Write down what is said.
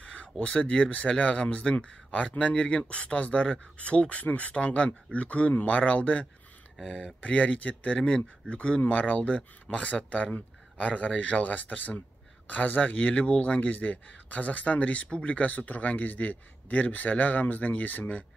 Осы Дербісәлі ағамыздың артынан ерген ұстаздары сол кісінің ұстанған үлкен моралды приоритеттері мен үлкен моралды мақсаттарын ары қарай жалғастырсын. Қазақ елі болған кезде, Қазақстан Республикасы тұрған кезде Дербісәлі ағамыздың есімі.